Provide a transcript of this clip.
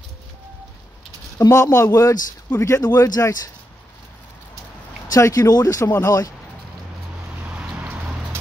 And mark my words, we'll be getting the words out. Taking orders from on high.